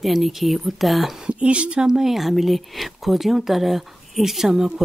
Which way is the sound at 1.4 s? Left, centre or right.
Right.